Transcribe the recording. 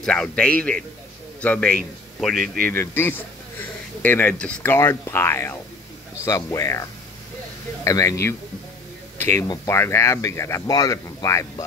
It's outdated. So they put it in a discard pile somewhere. And then you came upon having it. I bought it for $5.